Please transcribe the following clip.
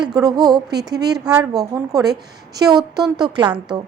গ্রহ পৃথিবীর ভার বহন করে সে অত্যন্ত ক্লান্ত।